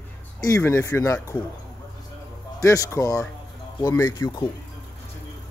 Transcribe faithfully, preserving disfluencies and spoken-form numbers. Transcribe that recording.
Even if you're not cool. This car will make you cool.